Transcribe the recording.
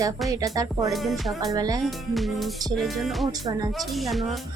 দেখো, এটা তার পরের দিন সকালবেলায় ছেলের জন্য ওটস বানাচ্ছি, যেন।